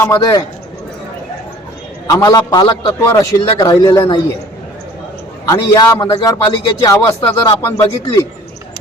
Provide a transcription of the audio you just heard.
मध्ये आम्हाला पालक तत्व शिल्लक राहिलेलं नाही आहे आणि या नगरपालिकेची अवस्था जर आपण बघितली.